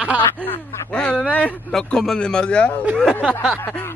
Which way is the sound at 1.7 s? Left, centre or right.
Centre.